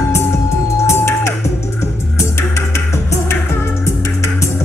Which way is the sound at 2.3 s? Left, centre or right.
Left.